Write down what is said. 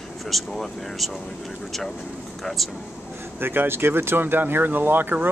First goal up there, so he did a good job, and congrats him. The guys give it to him down here in the locker room.